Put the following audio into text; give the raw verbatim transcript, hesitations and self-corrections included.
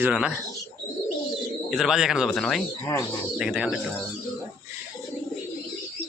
জোড়া না? এদের বাজি দেখানো যাবে না ভাই? হ্যাঁ হ্যাঁ। দেখেন দেখেন তো একটু।